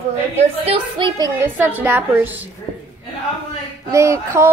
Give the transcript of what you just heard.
They're still sleeping. They're such nappers. They call.